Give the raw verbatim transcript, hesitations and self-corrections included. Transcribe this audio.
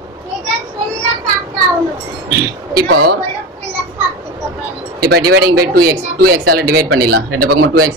இப்போ இப்போ dividing by two x two எக்ஸால் divide பண்ணிடலாம். ரெண்டு பக்கமும் டூ எக்ஸ்.